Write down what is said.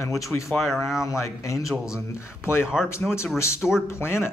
in which we fly around like angels and play harps. No, it's a restored planet.